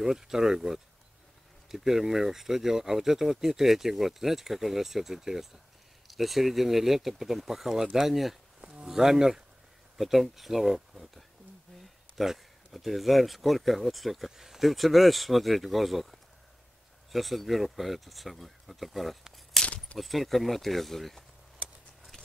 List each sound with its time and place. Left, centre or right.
0.0 s speech: centre
19.6 s keys jangling: left
20.0 s speech: centre